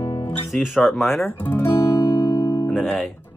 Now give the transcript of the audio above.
C sharp minor, and then A.